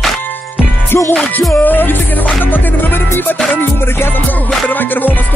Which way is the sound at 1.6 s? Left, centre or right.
Left.